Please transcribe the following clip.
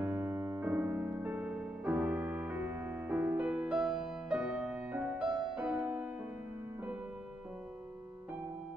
(no speech)